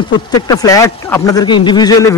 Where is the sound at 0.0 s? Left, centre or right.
Centre.